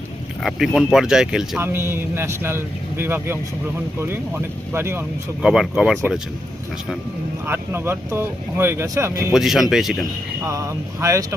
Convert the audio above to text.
আপনি কোন পর্যায়ে খেলছেন? আমি ন্যাশনাল বিভাগে অংশগ্রহণ করি, অনেকবারই অংশগ্রহণ কবার করেছেন ন্যাশনাল? 8-9 বার তো হয়ে গেছে। আমি পজিশন পেয়েছিলেন? হায়েস্ট।